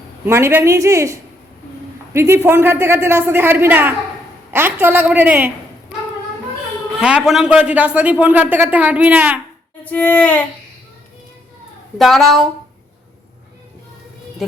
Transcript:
Money bag নিয়েছিস? প্রীতি, phone ঘাটতে ঘাটতে রাস্তা দিয়ে হাঁটবি না, এক চল লাগবে রে। হ্যাঁ, প্রণাম করেছি। রাস্তা দিয়ে ফোন ঘাটতে ঘাটতে হাঁটবি না। দাঁড়াও।